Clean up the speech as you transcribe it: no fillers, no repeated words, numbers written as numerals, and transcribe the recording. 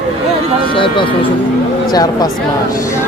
4-5 মাস। 4-5 মাস।